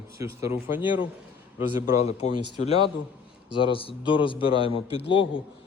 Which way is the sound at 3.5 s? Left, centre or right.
Left.